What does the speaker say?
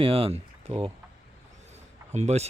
또 한 번씩.